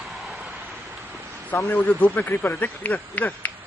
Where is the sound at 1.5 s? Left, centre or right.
Left.